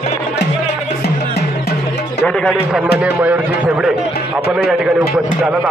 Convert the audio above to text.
या ठिकाणी सन्माननीय मयूरजी खेबडे आपण या ठिकाणी उपस्थित झालात.